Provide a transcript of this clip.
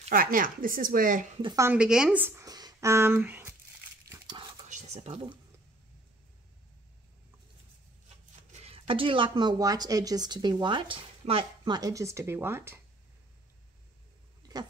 All right, now this is where the fun begins. Oh gosh, there's a bubble. I do like my white edges to be white, my edges to be white. Look how